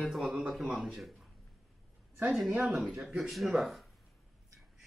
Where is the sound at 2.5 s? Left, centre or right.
Right.